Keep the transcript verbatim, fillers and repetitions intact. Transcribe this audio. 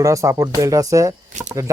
Support belt আছে।